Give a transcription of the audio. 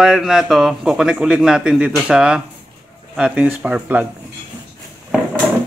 Wire na to, kukonek ulit natin dito sa ating spark plug.